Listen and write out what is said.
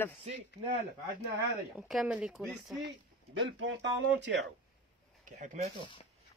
50000. عندنا هذايا وكامل les couleurs. bustier بال pantalon تاعو كي حكماتو.